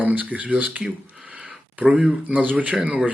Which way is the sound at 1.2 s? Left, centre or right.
Right.